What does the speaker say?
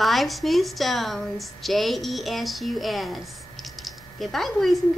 Five Smooth Stones, Jesus. Goodbye, boys and girls.